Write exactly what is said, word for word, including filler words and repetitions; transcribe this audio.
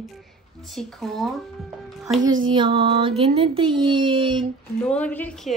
Chico. Hayır ya, gene değil. Ne olabilir ki?